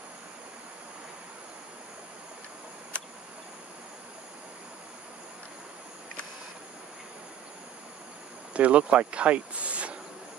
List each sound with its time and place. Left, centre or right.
8.5 s speech: right